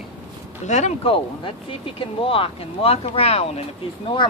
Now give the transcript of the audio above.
Let him go. Let's see if he can walk and walk around and if he's normal.